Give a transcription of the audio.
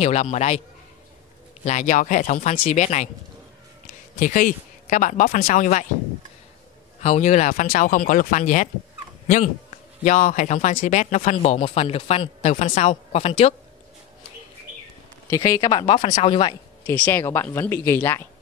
Hiểu lầm ở đây là do cái hệ thống phanh CBS này. Thì khi các bạn bóp phanh sau như vậy, hầu như là phanh sau không có lực phanh gì hết. Nhưng do hệ thống phanh CBS nó phân bổ một phần lực phanh từ phanh sau qua phanh trước, thì khi các bạn bóp phanh sau như vậy thì xe của bạn vẫn bị ghì lại.